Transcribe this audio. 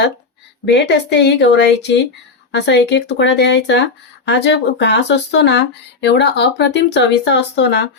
भेट असते ही गौराईची. असा एक एक तुकडा द्यायचा. हा जो घास असतो ना, एवढा अप्रतिम चवीचा असतो ना.